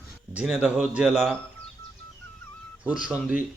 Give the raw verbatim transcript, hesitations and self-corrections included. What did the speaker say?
ঝিনাইদহ জেলা, ফুরসন্দি।